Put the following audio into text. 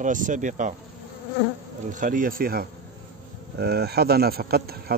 المرة السابقة الخلية فيها حضنة فقط.